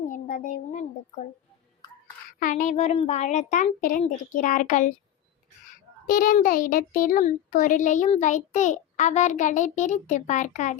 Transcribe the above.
என்பதை உணர்ந்து கொள். அனைவரும் வாழத்தான் பிறந்திருக்கிறார்கள். பிறந்த இடத்திலும் பொருளையும் வைத்து அவர்களை பிரித்து பார்க்காதே.